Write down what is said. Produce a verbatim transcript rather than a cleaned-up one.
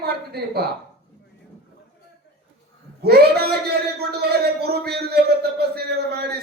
ಮಾಡ್ತಿದ್ದೀರಿಪ್ಪ? ಗೋಡಾಗೇರಿ ಗುಡ್ಡದೊಳಗೆ ಗುರು ಬೀರದೇವರ ತಪಸ್ಸಿನ ಮಾಡಿ.